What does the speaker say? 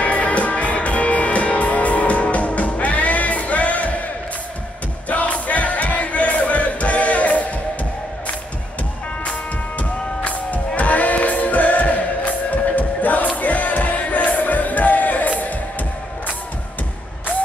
Angry, don't get angry with me. Angry, don't get angry with me.